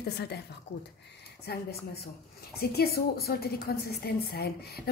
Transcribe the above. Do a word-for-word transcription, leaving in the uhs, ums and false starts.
Das ist halt einfach gut. Sagen wir es mal so. Seht ihr, so sollte die Konsistenz sein.